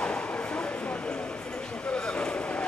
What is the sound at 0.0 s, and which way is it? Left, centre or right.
Clip-clop, left.